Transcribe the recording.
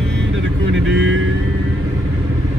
Naar de Koene.